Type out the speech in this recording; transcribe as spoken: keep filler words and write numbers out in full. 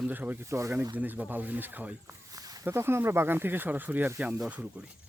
যে সবাইকে একটু অর্গানিক জিনিস বা ভালো জিনিস খাওয়াই। তো তখন আমরা বাগান থেকে সরাসরি আর কি আম দেওয়া শুরু করি।